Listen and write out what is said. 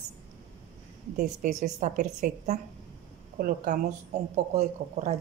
De espeso está perfecta. Colocamos un poco de coco rallado.